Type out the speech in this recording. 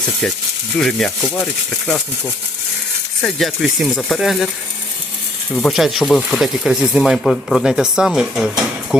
55. Дуже м'яко варить, прекрасненько. Все, дякую всім за перегляд. Вибачайте, що ми по декілька разів знімаємо про одне й те саме.